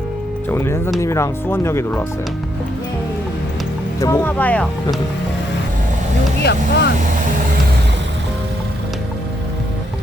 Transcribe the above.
제가 오늘 현서님이랑 수원역에 놀러 왔어요. 예. 처음 와봐요. 여기 약간.